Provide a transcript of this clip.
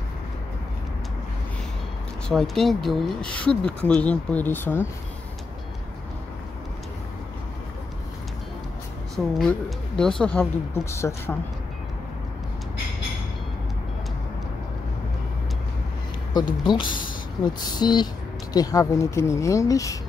So I think they should be closing pretty soon. So they also have the book section. But the books, let's see, do they have anything in English?